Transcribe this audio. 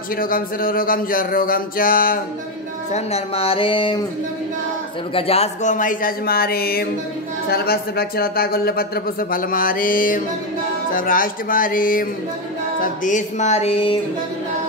रोगम शिरोरोगम ज्वर रोगम च सब नर मारे, सब गजास को मई सज मारे, सर्वस्व वृक्षलता गुल्लपत्र पुष्प फल मारे, सब राष्ट्र मारे, सब देश मारे।